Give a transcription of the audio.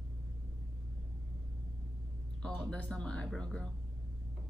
Oh, that's not my eyebrow, girl.